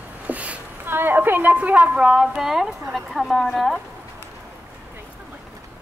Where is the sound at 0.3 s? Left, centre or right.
Centre.